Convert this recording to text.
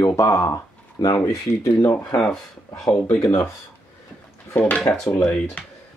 Your bar. Now if you do not have a hole big enough for the kettle lead,